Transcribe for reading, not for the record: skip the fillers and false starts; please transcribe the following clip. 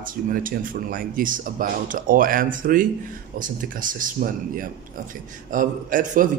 Humanitarian foreign language about ORM3 authentic assessment. Yeah, okay. At first, we